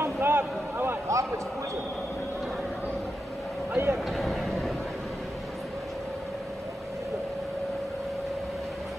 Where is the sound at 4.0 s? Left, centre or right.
Centre.